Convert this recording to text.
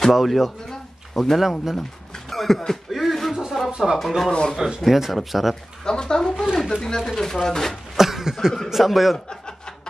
Baulyo. Wag na lang, wag na lang. Ayun, doon sa sarap-sarap. Hanggang ano oras? Ayan, sarap-sarap. Tama-tama pala eh. Dating natin doon sarado. Saan ba yun?